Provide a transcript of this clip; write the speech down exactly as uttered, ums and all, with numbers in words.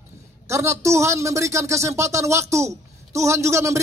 Karena Tuhan memberikan kesempatan waktu, Tuhan juga memberikan.